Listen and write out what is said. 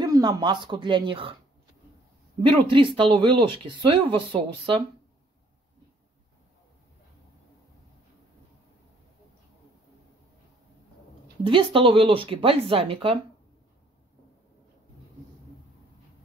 Намазку для них. Беру 3 столовые ложки соевого соуса. 2 столовые ложки бальзамика.